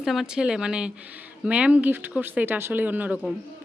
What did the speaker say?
আমার ছেলে, মানে ম্যাম গিফট করছে, এটা আসলে অন্যরকম।